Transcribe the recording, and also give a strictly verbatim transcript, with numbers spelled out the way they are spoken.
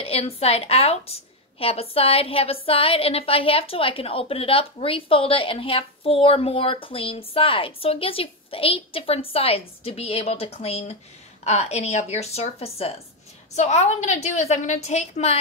Inside out, have a side, have a side, and if I have to, I can open it up, refold it, and have four more clean sides. So it gives you eight different sides to be able to clean uh, any of your surfaces. So all I'm gonna do is I'm gonna take my